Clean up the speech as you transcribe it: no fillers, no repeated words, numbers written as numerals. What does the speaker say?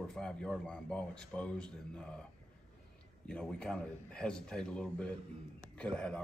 Or 5 yard line, ball exposed, and we kind of hesitated a little bit and could have had.